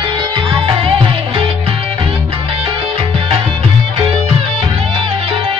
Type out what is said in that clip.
Asik.